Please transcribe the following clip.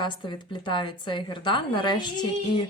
Часто відплітають цей гердан. Нарешті і.